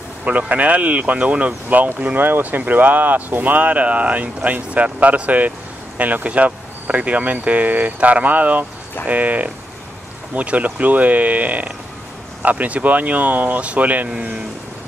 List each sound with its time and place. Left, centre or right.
0.2 s speech: right
14.0 s speech: centre